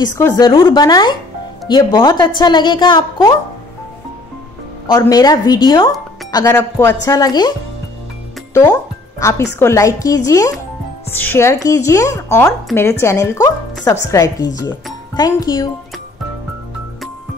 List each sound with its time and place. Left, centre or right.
0.0 s speech: centre
4.8 s speech: centre
9.2 s speech: centre